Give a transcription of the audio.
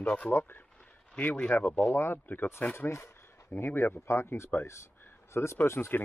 Dock Lock. Here we have a bollard that got sent to me, and here we have a parking space. So this person's getting